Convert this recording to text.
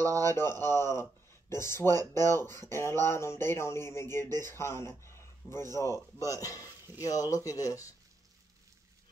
A lot of the sweat belts, and a lot of them, they don't even give this kind of result. But yo, look at this.